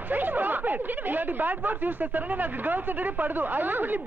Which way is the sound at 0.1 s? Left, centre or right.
Right.